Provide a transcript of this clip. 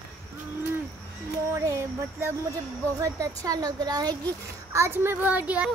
मोर है, मतलब मुझे बहुत अच्छा लग रहा है कि आज मैं बहुत।